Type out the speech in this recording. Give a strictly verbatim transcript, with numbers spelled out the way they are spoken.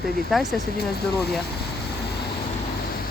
Вітайся собі на здоров'я.